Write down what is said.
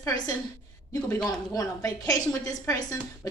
Person. You could be going on vacation with this person, but